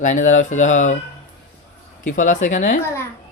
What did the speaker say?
লাইনে দাঁড়াও, সোজা হও। কি ফল আছে এখানে? কলা।